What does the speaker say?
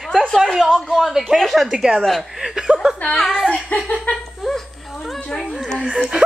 That's why we all go on vacation together. That's nice. I want to join you guys.